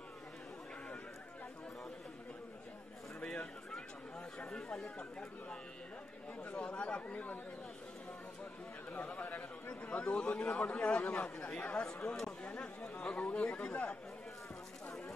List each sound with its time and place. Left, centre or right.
4.5 s chatter: centre
6.4 s chatter: left
8.9 s chatter: left
9.8 s a sound: left
10.4 s chatter: left
11.8 s a sound: centre
12.5 s chatter: left